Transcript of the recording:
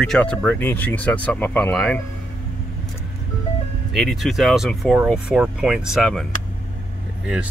Reach out to Brittany. She can set something up online. 82,404.7 is